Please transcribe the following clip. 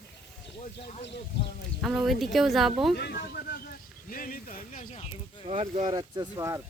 আমরা ওইদিকেও যাব। শহর জ্বর হচ্ছে শহর।